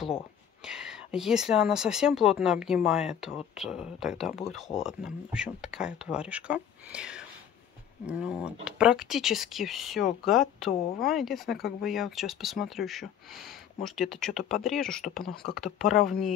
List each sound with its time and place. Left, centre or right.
0.7 s speech: centre
10.7 s speech: left
11.1 s speech: centre